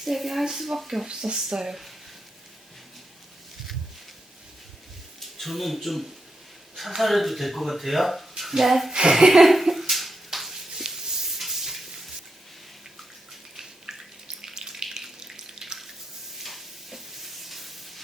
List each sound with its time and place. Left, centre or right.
0.0 s speech: centre
1.0 s speech: centre
5.4 s speech: centre
8.9 s speech: centre
9.5 s a sound: centre
10.8 s a sound: centre
13.6 s water: centre
14.8 s water tap: centre
16.4 s sizzle: centre